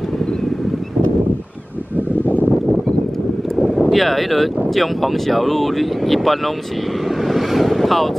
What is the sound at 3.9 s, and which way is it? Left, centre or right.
Speech, centre.